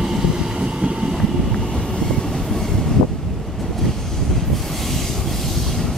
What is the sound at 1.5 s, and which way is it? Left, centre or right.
Train, centre.